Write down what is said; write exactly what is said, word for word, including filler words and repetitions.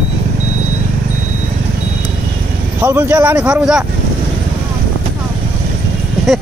फलफुल के लाने खरबुजा?